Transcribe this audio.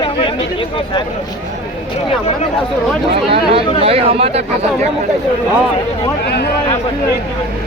નહીં, હમાતા.